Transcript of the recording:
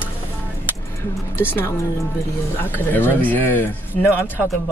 This not one of them videos. I could have. It really is. No, I'm talking about.